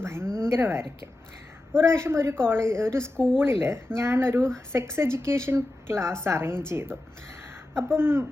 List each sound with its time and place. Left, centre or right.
0.0 s a sound: right
0.4 s speech: right
7.9 s a woman's voice: right